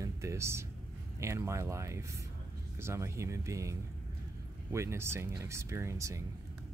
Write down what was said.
This and my life, because I'm a human being witnessing and experiencing.